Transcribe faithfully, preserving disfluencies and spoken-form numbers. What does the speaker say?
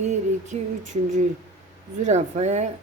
Bir, iki, üçüncü zürafaya.